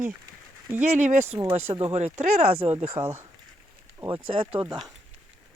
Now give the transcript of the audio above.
Еле висунулася до гори. Три рази одихала. Оце то да.